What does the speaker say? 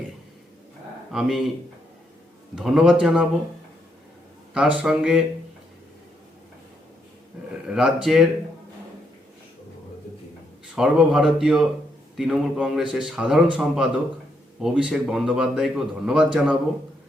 আমি ধন্যবাদ জানাবো। তার সঙ্গে রাজ্যের সর্বভারতীয় তৃণমূল কংগ্রেসের সাধারণ সম্পাদক অভিষেক বন্দ্যোপাধ্যায়কেও ধন্যবাদ জানাবো।